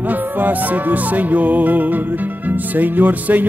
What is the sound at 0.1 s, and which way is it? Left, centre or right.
Music, right.